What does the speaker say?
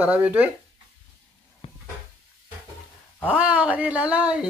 خراب دوی؟ آ، غری لالای.